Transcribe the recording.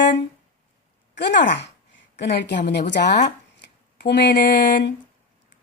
끊어라. 끊어읽기 한번 해보자. 봄에는.